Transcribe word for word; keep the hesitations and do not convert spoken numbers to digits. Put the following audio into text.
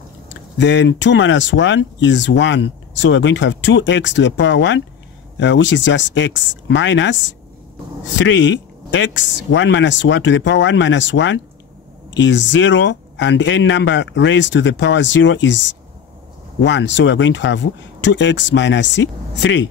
Then two minus one is one. So we're going to have two x to the power one, uh, which is just x, minus three x, one minus one to the power one minus one is zero, and n number raised to the power zero is one. So we're going to have two x minus three.